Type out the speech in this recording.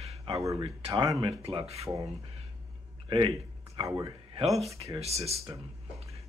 Our retirement platform, hey, our healthcare system.